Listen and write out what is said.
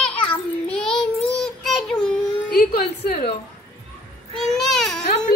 അമ്മേ നീ തരും. ഈ കൊലുസ് തരോ? പിന്നെ.